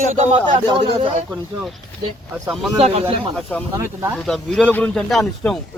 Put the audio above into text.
అది కాదు సార్, ఒక్క నిమిషం. అది సంబంధం లేదు కానీ అర్థమవుతుందా? వీడియోల గురించి అంటే ఆయన ఇష్టం.